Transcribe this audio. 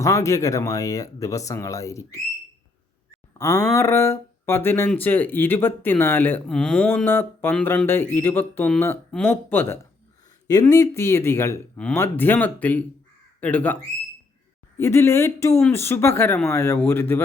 ഭാഗ്യകരമായ ദിവസങ്ങളായിരിക്കും. 6, 15, 24, 3, 12, 21, 30 എന്നീ തീയതികൾ മധ്യമത്തിൽ എടുക്കാം. ഇതിലേറ്റവും ശുഭകരമായ ഒരു ദിവസം.